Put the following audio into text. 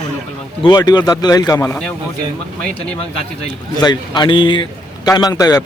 Local मागतो. गुवाहाटीवर जात जाईल का मला? नाही, माहित नाही, मग जाती जाईल. जाईल. आणि काय मागताय?